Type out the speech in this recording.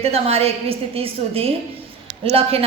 તમારે 21થી 30 સુધી લખી.